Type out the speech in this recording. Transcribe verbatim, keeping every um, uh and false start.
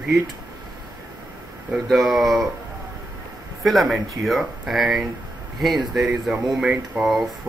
Heat the filament here, and hence there is a movement of.